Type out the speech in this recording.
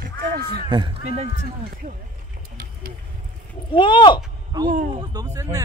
맨날 2층 태워요. 우와! 너무 셌네.